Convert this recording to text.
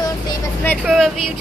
Famous Metro Review.